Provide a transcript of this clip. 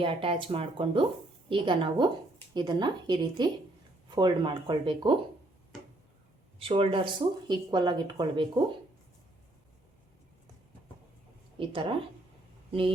Attach ಮಾಡಿಕೊಂಡು ಈಗ ನಾವು ಇದನ್ನು ಈ ರೀತಿ ಫೋಲ್ಡ್ ಮಾಡ್ಕೊಳ್ಬೇಕು. ಶೋಲ್ಡರ್ಸು ಈಕ್ವಲಾಗಿ ಇಟ್ಕೊಳ್ಬೇಕು. ಈ ಥರ.